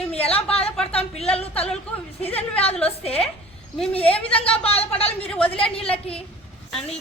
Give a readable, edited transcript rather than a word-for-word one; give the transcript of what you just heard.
మేము ఎలా బాధపడతాం? పిల్లలు తల్లులకు సీజన్ వ్యాధులు వస్తే మేము ఏ విధంగా బాధపడాలి మీరు వదిలే నీళ్ళకి? అని.